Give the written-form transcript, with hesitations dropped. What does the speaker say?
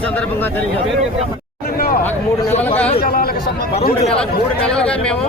సందర్భంగా తెలియజేస్తున్నాం. మాకు 3 నెలలుగా మేము.